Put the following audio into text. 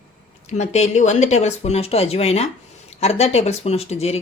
ಮತ್ತು ಇಲ್ಲಿ 1 ಟೇಬಲ್ ಸ್ಪೂನಷ್ಟು ಅಜ್ವೈನ, ಅರ್ಧ ಟೇಬಲ್ ಸ್ಪೂನಷ್ಟು ಜೀರಿಗೆ.